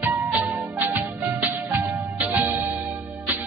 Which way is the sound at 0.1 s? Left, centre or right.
Right.